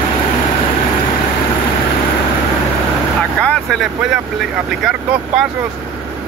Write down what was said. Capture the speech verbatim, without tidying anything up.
Acá se le puede apl- aplicar dos pasos.